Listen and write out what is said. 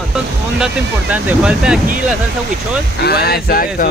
Un dato importante, falta aquí la salsa huichol. Igual en